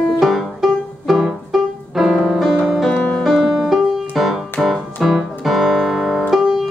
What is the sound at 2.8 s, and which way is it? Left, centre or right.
Music, centre.